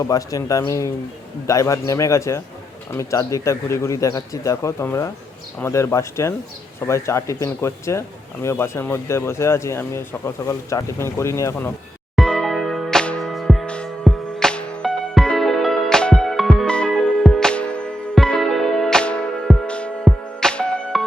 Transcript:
বাস স্ট্যান্ডটা আমি ড্রাইভার নেমে গেছে, আমি চারদিকটা ঘুরে ঘুরে দেখাচ্ছি। দেখো তোমরা আমাদের বাস স্ট্যান্ড, সবাই চা টিফিন করছে, আমিও বাসের মধ্যে বসে আছি। আমি সকাল সকাল চা টিফিন করিনি এখনও।